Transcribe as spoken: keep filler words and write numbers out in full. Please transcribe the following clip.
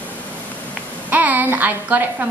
And I got it from